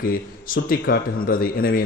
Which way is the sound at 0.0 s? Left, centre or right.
Left.